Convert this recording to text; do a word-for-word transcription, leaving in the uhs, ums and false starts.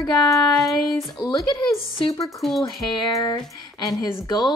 Guys, look at his super cool hair and his gold.